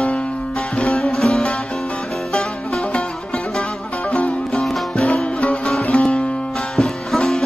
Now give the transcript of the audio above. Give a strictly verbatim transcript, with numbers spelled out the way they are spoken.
(no speech)